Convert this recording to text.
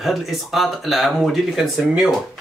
هذا الإسقاط العمودي اللي كنسميوه.